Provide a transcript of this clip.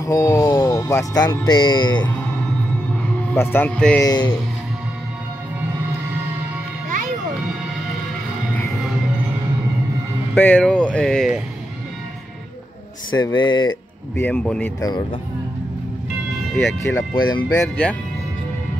Bastante, bastante. Pero se ve bien bonita, ¿verdad? Y aquí la pueden ver ya.